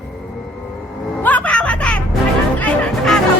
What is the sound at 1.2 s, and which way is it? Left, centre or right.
Music, left.